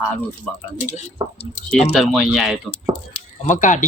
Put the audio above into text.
સારું હતું બાપા, નહીં કે ખેતરમાં અહીંયા આવ્યો તો. અમે કાઢી.